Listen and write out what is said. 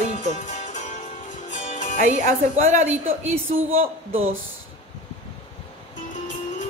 Ahí hace el cuadradito y subo 2.